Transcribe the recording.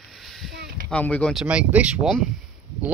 And we're going to make this one.